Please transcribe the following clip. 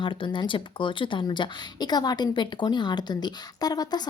ఆడుతుందని చెప్పుకోవచ్చు తనుజ. ఇక వాటిని పెట్టుకొని ఆడుతుంది. తర్వాత.